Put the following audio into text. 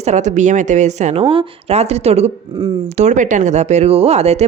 తర్వాత బియ్యం అయితే వేసాను. రాత్రి తోడు పెట్టాను కదా పెరుగు, అదైతే.